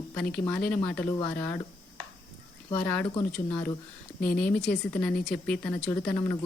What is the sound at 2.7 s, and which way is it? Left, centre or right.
Speech, centre.